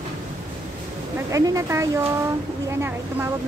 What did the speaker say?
Mag-ano na tayo. Uwi na. Ay, tumawag na.